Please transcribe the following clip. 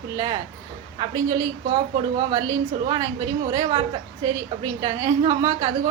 இல்லை அப்படின்னு சொல்லி கோவப்படுவோம், வரலின்னு சொல்லுவோம். ஆனால் எங்கள் பெரியம்மா ஒரே வார்த்தை சரி அப்படின்ட்டாங்க. எங்கள் அம்மாவுக்கு அது.